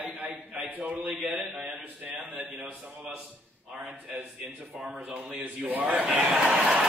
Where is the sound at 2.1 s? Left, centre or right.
Right.